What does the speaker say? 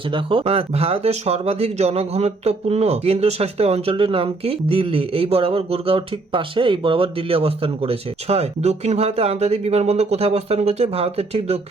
দেখো 5, ভারতের সর্বাধিক জনঘনত্বপূর্ণ কেন্দ্রশাসিত অঞ্চলটির নাম কি? দিল্লি। এই বরাবর গুরগাঁও ঠিক পাশে, এই বরাবর দিল্লি অবস্থান করেছে। 6, দক্ষিণ ভারতের আন্তর্জাতিক বিমানবন্দর কোথায় অবস্থান করছে? ভারতের ঠিক দক্ষিণ।